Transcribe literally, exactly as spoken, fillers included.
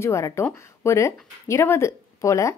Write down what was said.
வரட்டும். ஒரு இருபது போல்.